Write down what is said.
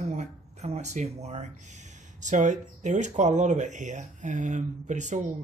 Don't like seeing wiring. So there is quite a lot of it here, but it's all